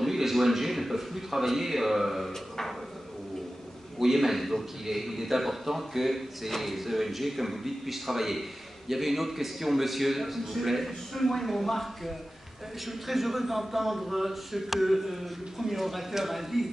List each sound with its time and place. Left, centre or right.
0.0 s a man's voice: centre
4.0 s a man's voice: centre